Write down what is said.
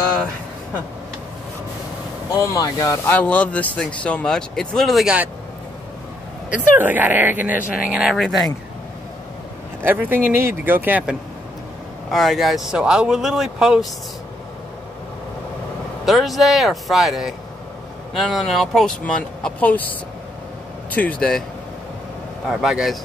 Oh my god, I love this thing so much. It's literally got air conditioning and everything. Everything you need to go camping. Alright guys, so I will literally post Thursday or Friday. No, I'll post Monday. I'll post Tuesday. Alright, bye guys.